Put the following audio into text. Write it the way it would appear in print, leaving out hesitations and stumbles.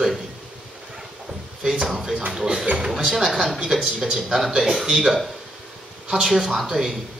对比，非常非常多的对比。我们先来看几个简单的对比。第一个，他缺乏对。